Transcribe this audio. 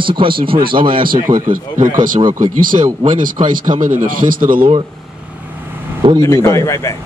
The question first. I'm gonna ask her question real quick. You said, when is Christ coming in the fist of the Lord? What do you mean by that? Right back.